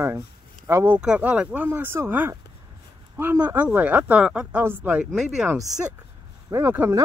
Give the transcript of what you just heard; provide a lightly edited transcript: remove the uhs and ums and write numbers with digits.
I woke up, I was like, why am I so hot? Why am I? I was like, I thought, I was like, maybe I'm sick. Maybe I'm coming